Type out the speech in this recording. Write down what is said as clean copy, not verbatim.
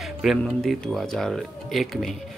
प्रेम मंदिर 2001 में।